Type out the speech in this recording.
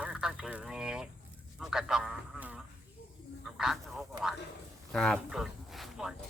มันถือนี่มันก็ต้อง36 งวด ครับ ต้นงวดนี่